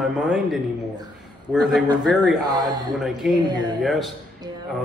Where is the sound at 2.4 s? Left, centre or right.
Centre.